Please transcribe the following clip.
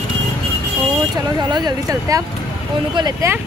ओ चलो चलो जल्दी चलते हैं, अब ओनू को लेते हैं।